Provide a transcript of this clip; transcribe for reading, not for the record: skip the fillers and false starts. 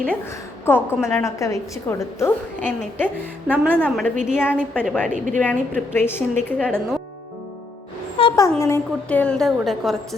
കോക്കോമെലണൊക്കെ വെച്ച് കൊടുത്തു. എന്നിട്ട് നമ്മൾ നമ്മുടെ ബിരിയാണി പരിപാടി, ബിരിയാണി പ്രിപ്പറേഷനിലേക്ക് കടന്നു. അപ്പം അങ്ങനെ കുട്ടികളുടെ കൂടെ കുറച്ച്